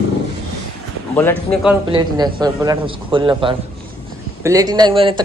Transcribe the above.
Bullet निकाल Platina, bullet खोलना पर। प्लेटिना मैंने तो।